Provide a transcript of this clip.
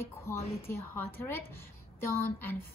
Quality Hauterite done and